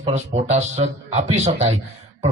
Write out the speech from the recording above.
Potash જ આપી શકાય. પણ